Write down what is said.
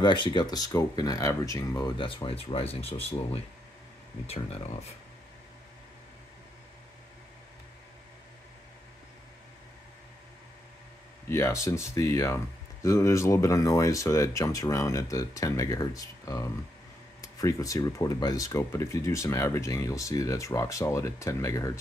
I've actually got the scope in an averaging mode. That's why it's rising so slowly. Let me turn that off. Yeah, since the there's a little bit of noise, so that jumps around at the 10 megahertz frequency reported by the scope. But if you do some averaging, you'll see that it's rock solid at 10 megahertz.